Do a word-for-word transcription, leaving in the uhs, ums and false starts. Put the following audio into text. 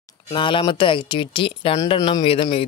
നാലാമത്തെ ആക്ടിവിറ്റി രണ്ടെണ്ണം വീതം എഴുതി.